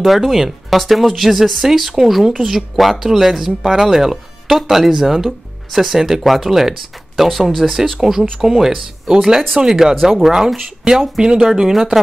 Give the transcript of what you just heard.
Do Arduino. Nós temos 16 conjuntos de 4 LEDs em paralelo, totalizando 64 LEDs. Então são 16 conjuntos como esse. Os LEDs são ligados ao ground e ao pino do Arduino através